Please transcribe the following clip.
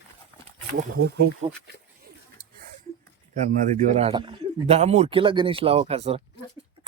हो हो हो हो. करणार आहे दिवर आडा 10 मुरकीला गणेश लावा खासर.